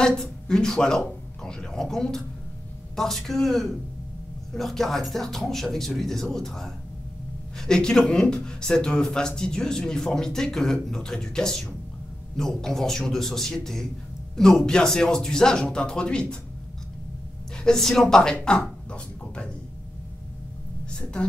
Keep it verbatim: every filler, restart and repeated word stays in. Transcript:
Une fois l'an, quand je les rencontre, parce que leur caractère tranche avec celui des autres, et qu'ils rompent cette fastidieuse uniformité que notre éducation, nos conventions de société, nos bienséances d'usage ont introduite. S'il en paraît un dans une compagnie, c'est un